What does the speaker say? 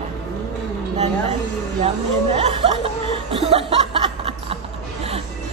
Yummy. Yummy na.